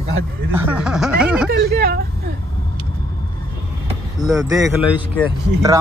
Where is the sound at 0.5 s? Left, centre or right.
Centre.